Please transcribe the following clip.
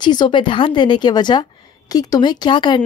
चीज़ों पे ध्यान देने के वजह कि तुम्हें क्या करना।